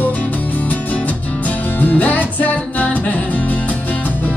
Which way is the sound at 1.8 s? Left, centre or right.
Left.